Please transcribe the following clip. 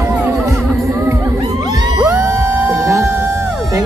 ขอบคุณครับ